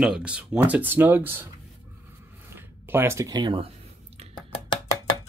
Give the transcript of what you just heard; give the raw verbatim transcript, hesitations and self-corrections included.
Snugs. Once it snugs, plastic hammer.